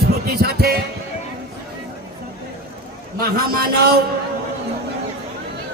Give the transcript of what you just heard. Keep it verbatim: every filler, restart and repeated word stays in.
સ્મૃતિ સાથે મહામાનવ.